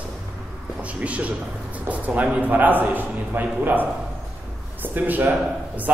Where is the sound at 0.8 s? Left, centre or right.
Right.